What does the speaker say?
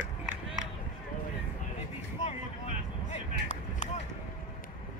Hey, be smart here, boy. Hey, be smart.